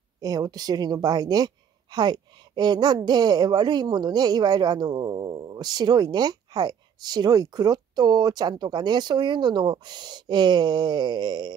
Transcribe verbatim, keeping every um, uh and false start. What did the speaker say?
えー、お年寄りの場合ね。はい。えー、なんで、悪いものね、いわゆるあの、白いね、はい。白いクロットちゃんとかね、そういうのの、えー、